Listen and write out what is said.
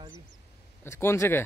अच्छा, कौन से गए?